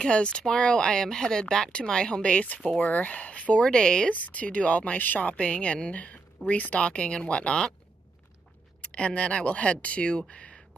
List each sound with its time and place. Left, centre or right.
0.0 s speech: left
2.9 s speech: left
4.1 s speech: left
8.8 s speech: left